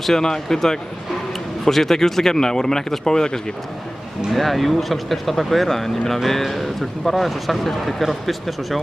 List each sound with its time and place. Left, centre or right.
0.0 s speech: centre
4.3 s speech: centre